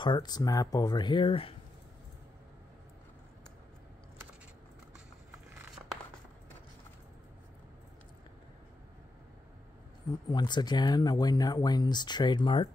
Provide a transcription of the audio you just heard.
Parts map over here. Once again, a Wingnut Wings trademark.